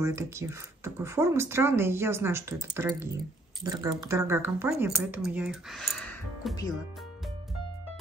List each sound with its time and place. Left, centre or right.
0.0 s speech: centre